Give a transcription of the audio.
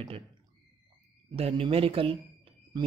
The numerical.